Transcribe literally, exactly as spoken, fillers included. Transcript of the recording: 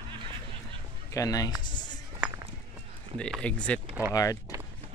Ka nice. The exit part.